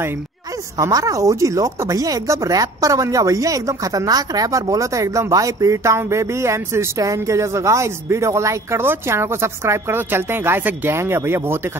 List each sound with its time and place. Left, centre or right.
0.7 s speech: right